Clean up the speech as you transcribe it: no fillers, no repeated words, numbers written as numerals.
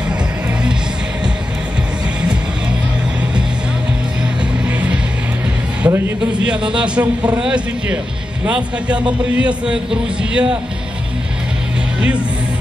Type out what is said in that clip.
Дорогие друзья, на нашем празднике нас хотят поприветствовать друзья из